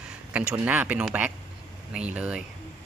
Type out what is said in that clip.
กันชนหน้าเป็น no back นี่เลย